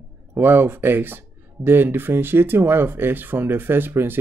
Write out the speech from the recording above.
y of x, then differentiating y of x from the first principle.